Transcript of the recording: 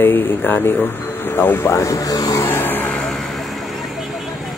Ing-ani oh, tawag pa ani.